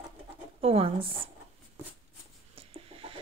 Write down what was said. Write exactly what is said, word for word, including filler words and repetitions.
onze.